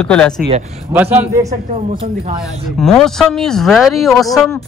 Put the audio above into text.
बिल्कुल ऐसे ही है। बाकी देख सकते हो, मौसम दिखाया आज। मौसम is very awesome.